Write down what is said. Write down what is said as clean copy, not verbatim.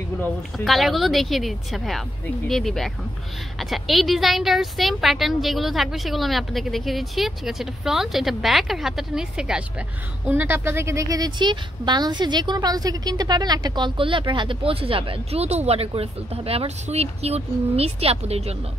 এগুলো অবশ্যই কালারগুলো দেখিয়ে দিচ্ছে ভাইয়া, দিয়ে দিবে এখন। আচ্ছা, এই ডিজাইনটার সেম প্যাটার্ন যেগুলো থাকবে সেগুলো আমি আপনাদেরকে দেখিয়ে দিচ্ছি, ঠিক আছে? এটা ফ্রন্ট, এটা ব্যাক, আর হাতাটা নিচ থেকে আসবে। ওড়নাটা আপনাদেরকে দেখিয়ে দিচ্ছি। বাংলাদেশের যে কোনো প্রান্ত থেকে কিনতে পারবেন, একটা কল করলে আপনার হাতে পৌঁছে যাবে। দ্রুত অর্ডার করে ফেলতে হবে আমার সুইট কিউট মিষ্টি আপুদের জন্য।